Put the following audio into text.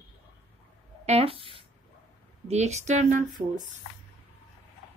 F, the external force.